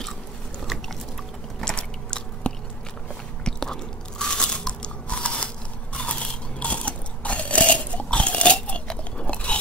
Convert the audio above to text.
(no speech)